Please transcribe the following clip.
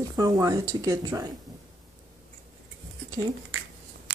For a while to get dry. Okay.